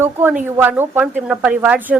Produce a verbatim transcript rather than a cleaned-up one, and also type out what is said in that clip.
લોકો અને યુવાનો પણ તેમના પરિવારજનો.